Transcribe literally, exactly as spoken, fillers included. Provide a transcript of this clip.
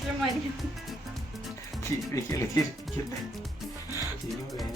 Laman. Pikir lagi, pikir lagi. Sino.